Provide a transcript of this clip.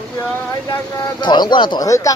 Thổi hôm qua là thổi hơi căng.